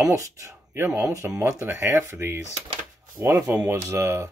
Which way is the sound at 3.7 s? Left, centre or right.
Right.